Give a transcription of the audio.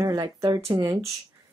like 13 inch.